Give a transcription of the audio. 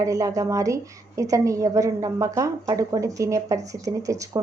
లాగా మారి ఇతన్ని ఎవరు నమ్మక పడుకొని తినే పరిస్థితిని తెచ్చుకుంటాడు.